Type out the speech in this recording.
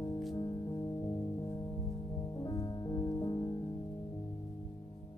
(no speech)